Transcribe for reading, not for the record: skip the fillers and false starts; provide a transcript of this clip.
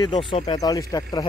245 tractor है।